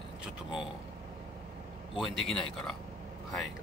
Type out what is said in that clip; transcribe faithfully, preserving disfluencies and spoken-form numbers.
ちょっともう応援できないから、はい。